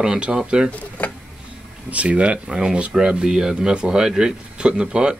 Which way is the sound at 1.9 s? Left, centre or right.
Centre.